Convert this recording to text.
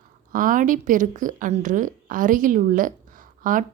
ஆடிப்பெருக்கு அன்று அருகிலுள்ள.